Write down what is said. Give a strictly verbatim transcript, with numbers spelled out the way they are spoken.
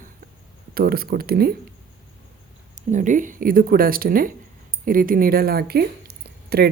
ತೋರಿಸ್ಕೊಡ್ತೀನಿ ನೋಡಿ. ಇದು ಕೂಡ ಅಷ್ಟೇ, ಈ ರೀತಿ ನೀಡಲ್ ಹಾಕಿ ಥ್ರೆಡ್.